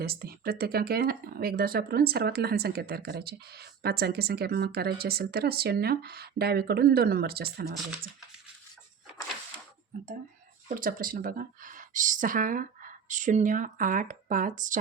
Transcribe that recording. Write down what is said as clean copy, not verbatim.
असते. प्रत्येक अंक एकदाच वापरून सर्वात लहान संख्या तयार करायची. पाच अंकी संख्या मग करायची असेल तर शून्य डावीकडून 2 नंबरच्या स्थानावर घ्यायचं. आता पुढचा प्रश्न बघा. 6 0 8 5 4.